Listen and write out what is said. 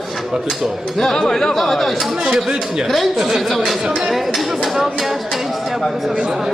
A ty co? No jak? Dawaj, dawaj. Dawaj, dawaj, się wytnie. Kręci się cały czas. Dużo zdrowia, szczęścia, błogosławieństwa.